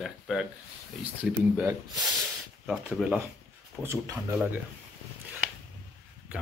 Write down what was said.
Backpack, এই sleeping bag, রাত্রেবেলা প্রচুর ঠান্ডা লাগে।